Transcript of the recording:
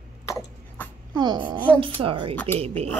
Oh, I'm sorry, baby.